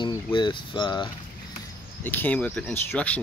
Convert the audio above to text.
It came with an instruction